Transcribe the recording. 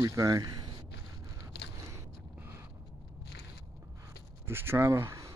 Everything. Just trying to